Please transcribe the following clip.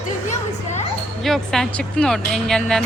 Dönüyormuş ha? Yok, sen çıktın orada, engellendin.